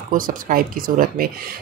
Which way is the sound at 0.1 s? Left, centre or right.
Right.